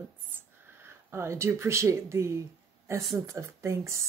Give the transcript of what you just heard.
I do appreciate the essence of thanks.